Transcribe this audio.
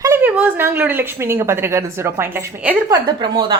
Hello viewers, நாங்களோட Lakshmi, நீங்கள் பார்த்துருக்கிறது 0 point Lakshmi. எதிர்பார்த்த promo தான்.